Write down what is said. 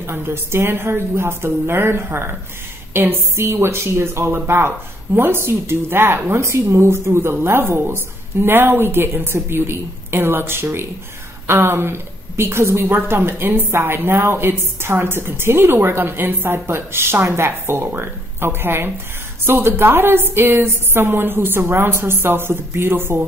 Understand her, you have to learn her and see what she is all about. Once you do that, once you move through the levels, now we get into beauty and luxury. Because we worked on the inside, now it's time to continue to work on the inside, but shine that forward, okay? So the goddess is someone who surrounds herself with beautiful